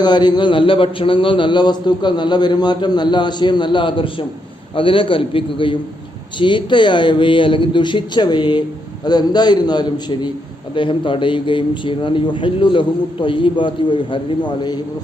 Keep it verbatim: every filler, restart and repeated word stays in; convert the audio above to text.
കാര്യങ്ങൾ, നല്ല ഭക്ഷണങ്ങൾ, നല്ല വസ്തുക്കൾ, നല്ല പെരുമാറ്റം, നല്ല ആശയം, നല്ല ആദർശം, അതിനെ കൽപ്പിക്കുകയും ചീത്തയായവയെ അല്ലെങ്കിൽ ദുഷിച്ചവയെ അതെന്തായിരുന്നാലും ശരി അദ്ദേഹം തടയുകയും ചെയ്യുന്നതാണ്. യുഹല്ലു ലഹുമു ത്വയ്യിബാത്തി വയുഹർരിമു അലൈഹിമുൽ.